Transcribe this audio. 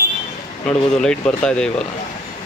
ನೋಡ್ಬೋದು, ಲೈಟ್ ಬರ್ತಾ ಇದೆ ಇವಾಗ.